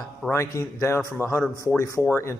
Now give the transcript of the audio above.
ranking down from 144 in